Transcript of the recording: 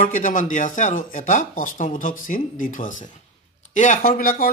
কেইটামান দিয়া আছে আৰু এটা প্ৰশ্নবোধক চিন দি থোৱা আছে। এই আখৰবিলাকৰ।